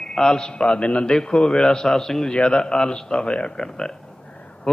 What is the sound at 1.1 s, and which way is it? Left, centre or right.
A man's voice, centre.